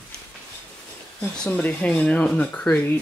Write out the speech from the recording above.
There's somebody hanging out in a crate.